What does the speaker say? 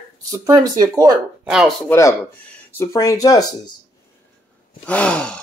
supremacy of courthouse or whatever. Supreme Justice.